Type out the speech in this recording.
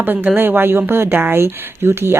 เบิ่งกันเลยว่าอยู่อำเภอใด อยู่ที่